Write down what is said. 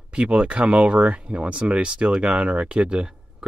People that come over, you don't want somebody to steal a gun or a kid to